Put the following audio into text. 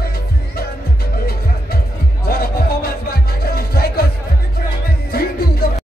What a performance by Mandovi Strikers. 3-2 the.